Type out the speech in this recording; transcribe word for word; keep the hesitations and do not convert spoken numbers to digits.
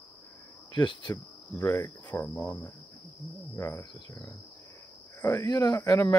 Just to break for a moment. Uh, you know, in America.